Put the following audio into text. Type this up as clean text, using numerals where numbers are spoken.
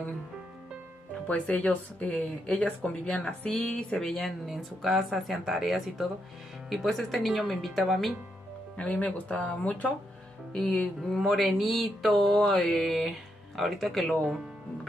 Pues ellas convivían así, se veían en su casa, hacían tareas y todo. Y pues este niño me invitaba a mí me gustaba mucho. Y morenito, ahorita que lo